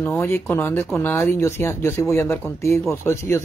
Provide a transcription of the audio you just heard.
No, Jacob, no andes con nadie, yo sí voy a andar contigo. Yo sí.